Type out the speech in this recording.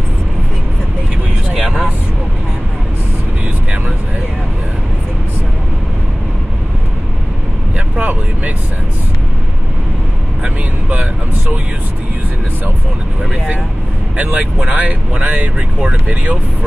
Think that they People use like cameras? Actual cameras. People use cameras, eh? Yeah. I think so. Yeah, probably. It makes sense. I mean, but I'm so used to using the cell phone to do everything. Yeah. And like when I record a video for